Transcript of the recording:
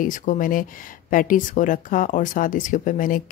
इसको मैंने पैटीज़ को रखा और साथ इसके ऊपर मैंने।